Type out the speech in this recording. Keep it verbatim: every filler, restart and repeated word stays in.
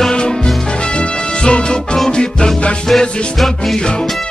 Sou do clube tantas vezes campeão.